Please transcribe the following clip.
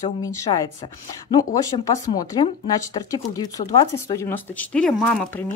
Уменьшается. Ну, в общем, посмотрим. Значит, артикул 920, 194. Мама.